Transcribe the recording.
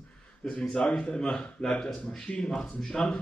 Deswegen sage ich da immer, bleibt erstmal stehen, macht es im Stand.